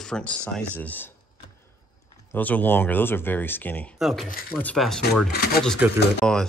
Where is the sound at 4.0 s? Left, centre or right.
Centre.